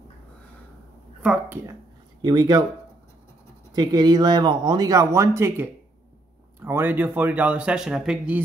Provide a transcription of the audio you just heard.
Fuck yeah. Here we go. Ticket 11. Only got one ticket. I want to do a $40 session. I picked these.